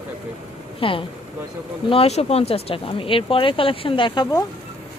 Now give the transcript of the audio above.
হ্যাঁ, 950 টাকা। আমি এরপরে কালেকশন দেখাবো।